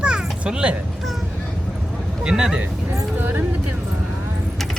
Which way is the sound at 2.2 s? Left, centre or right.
Centre.